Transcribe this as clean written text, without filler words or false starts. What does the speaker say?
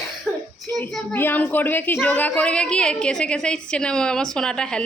ব্যায়াম করবে কি যোগা করবে কি, কেসে কেসে ইচ্ছে না আমার সোনাটা।